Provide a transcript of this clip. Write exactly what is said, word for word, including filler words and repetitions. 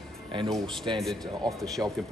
and all standard uh, off-the-shelf components.